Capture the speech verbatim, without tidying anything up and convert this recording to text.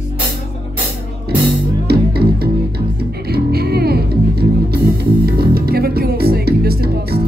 Ik heb een keelontsteking, dus dit past.